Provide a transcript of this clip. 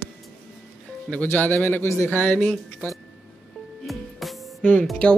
देखो ज़्यादा मैंने कुछ दिखाया नहीं, पर क्या।